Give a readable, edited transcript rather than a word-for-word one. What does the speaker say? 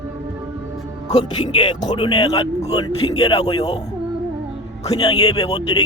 그건 핑계, 코로나가 그건 핑계라고요. 그냥 예배 못 드리.